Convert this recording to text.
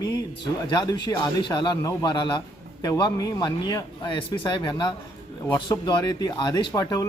मी ज्या दिवशी आदेश आला 9/12ला, तेव्हा मी माननीय SP साहेब यांना व्हॉट्सअपद्वारे ती आदेश पाठवलं.